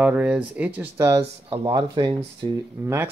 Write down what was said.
Router is it just does a lot of things to